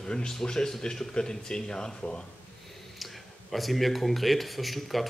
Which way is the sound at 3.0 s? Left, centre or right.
Centre.